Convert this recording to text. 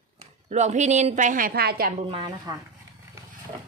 หลวงพี่นินไปให้พระอาจารย์บุญมานะคะ